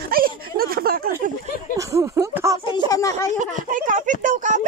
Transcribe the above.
Ay, natapakan. Pasensya na kayo. Ay, kapit daw, kapit.